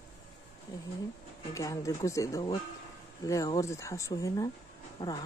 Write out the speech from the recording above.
اهي اجي عند الجزء دوت الاقي غرزة حشو هنا، أروح.